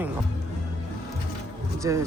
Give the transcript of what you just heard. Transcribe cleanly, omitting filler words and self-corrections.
이제.